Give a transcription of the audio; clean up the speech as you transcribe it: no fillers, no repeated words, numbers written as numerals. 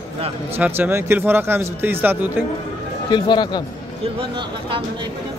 Charchamang. Telefon raqamingizni bitta eslatib o'ting. Telefon raqam. Telefon raqamini aytgin.